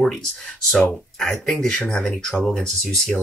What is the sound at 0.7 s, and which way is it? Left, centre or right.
Speech, centre.